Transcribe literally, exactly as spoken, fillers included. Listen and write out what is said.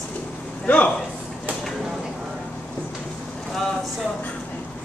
Go. Uh, so.